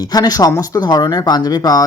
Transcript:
এখানে সমস্ত ধরনের পাঞ্জাবি পাওয়া।